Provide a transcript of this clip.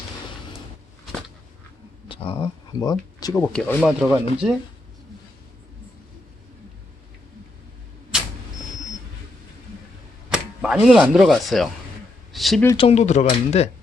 자, 한번 찍어 볼게요. 얼마 들어갔는지. 많이는 안 들어갔어요. 10일 정도 들어갔는데.